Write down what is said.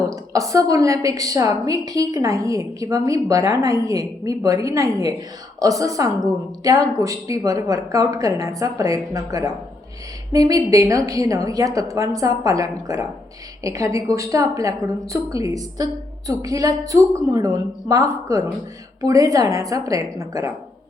असं बोलण्यापेक्षा मी ठीक नाही आहे किंवा मी बरा नाही आहे, मी बरी नाही आहे असं सांगून त्या गोष्टीवर वर्कआउट करण्याचा प्रयत्न करा. नेहमी देणं घेणं या तत्वांचा पालन करा. एखादी गोष्ट आपल्याकडून चुकलीच तर चुकीला चूक म्हणून माफ करून पुढे जाण्याचा प्रयत्न करा.